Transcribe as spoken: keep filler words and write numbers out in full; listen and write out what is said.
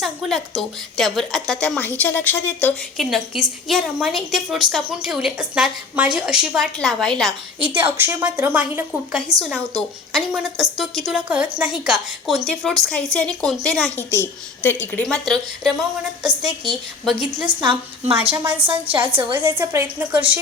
सांगू लागतो. त्यावर आता त्या माहीच्या लक्षात येतं की नक्कीच या रमाने इथे फ्रुट्स कापून ठेवले असणार माझी अशी वाट लावायला. इथे अक्षय मात्र माहीला खूप काही सुनावतो आणि म्हणत असतो की तुला कळत नाही का कोणते फ्रुट्स खायचे आणि कोणते नाही ते. तर इकडे मात्र रमा म्हणत असते की बघितलंस ना, माझ्या माणसांच्या जवळ जायचा प्रयत्न करशील.